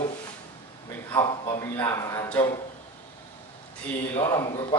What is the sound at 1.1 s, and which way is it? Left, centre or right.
A man's voice, centre.